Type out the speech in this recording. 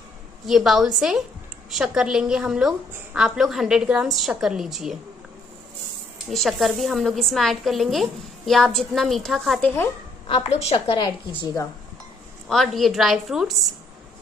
ये बाउल से शक्कर लेंगे हम लोग। आप लोग 100 ग्राम शक्कर लीजिए। ये शक्कर भी हम लोग इसमें ऐड कर लेंगे, या आप जितना मीठा खाते हैं आप लोग शक्कर ऐड कीजिएगा। और ये ड्राई फ्रूट्स।